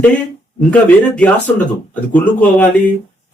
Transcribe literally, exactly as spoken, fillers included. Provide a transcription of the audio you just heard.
అంటే ఇంకా వేరే ధ్యాస ఉండదు, అది కుళ్ళుకోవాలి.